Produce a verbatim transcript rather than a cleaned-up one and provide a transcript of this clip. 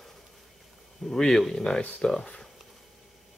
Really nice stuff.